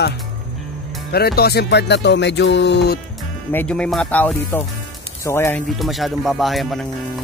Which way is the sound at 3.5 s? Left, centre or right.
Centre.